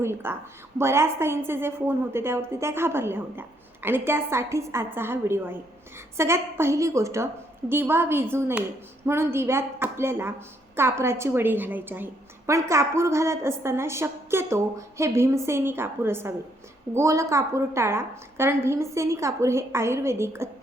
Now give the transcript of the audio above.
होईल का? बऱ्याच ताईंचे जे फोन होते त्यावरती त्या घाबरल्या होत्या आणि त्यासाठीच आजचा हा व्हिडिओ आहे. सगळ्यात पहिली गोष्ट, दिवा विझू नये म्हणून दिव्यात आपल्याला कापराची वडी घालायची आहे. पण कापूर घालत असताना शक्यतो हे भीमसेनी कापूर असावे. गोल कापूर टाळा, कारण भीमसेनी कापूर हे आयुर्वेदिक.